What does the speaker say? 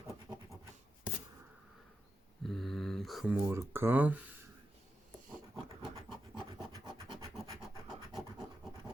Chmurka.